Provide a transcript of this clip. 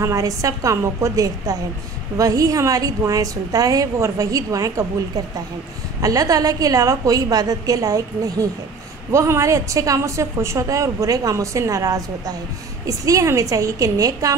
हमारे सब कामों को देखता है, वही हमारी दुआएं सुनता है और वही दुआएं कबूल करता है। अल्लाह ताला के अलावा कोई इबादत के लायक नहीं है। वो हमारे अच्छे कामों से खुश होता है और बुरे कामों से नाराज़ होता है। इसलिए हमें चाहिए कि नेक काम।